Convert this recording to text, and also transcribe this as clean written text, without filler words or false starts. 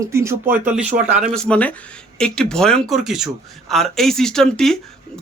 345 watt RMS মানে একটি ভয়ঙ্কর কিছু। আর এই সিস্টেমটি